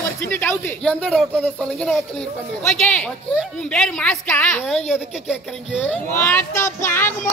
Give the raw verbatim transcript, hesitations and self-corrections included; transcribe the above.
ஒரு சின்ன டவுட். எந்த டவுட் அதை சொல்லுங்க, நான் கிளியர் பண்ணிடுறேன். ஓகே. ஓகே. உன் பேரு மாஸ்கா? ஏன் எதுக்கு கேக்குறீங்க? வாத்த பாக்கும்போது.